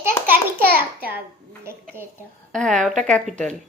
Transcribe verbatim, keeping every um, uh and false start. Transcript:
এটা ক্যাপিটাল একটা লিখতে এটা। হ্যাঁ, ওটা ক্যাপিটাল।